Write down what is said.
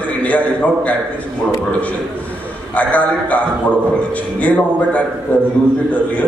In India is not capitalist mode of production. I call it caste mode of production. Gail Omvedt had used it earlier.